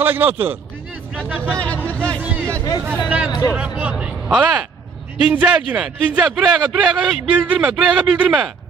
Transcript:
Yine otur. Hala, dincəl yenə, dincəl, dur ayağa, dur ayağa bildirmə, dur ayağa bildirmə.